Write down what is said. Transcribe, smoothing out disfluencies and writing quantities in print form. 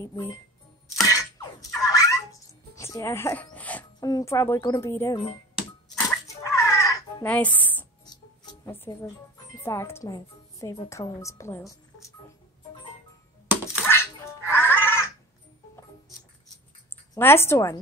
Beat me. Yeah, I'm probably gonna beat him. Nice. My favorite, in fact, my favorite color is blue. Last one.